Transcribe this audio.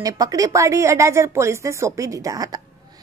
પકડી પાડી અડાજણ પોલીસને સોંપી દીધા હતા.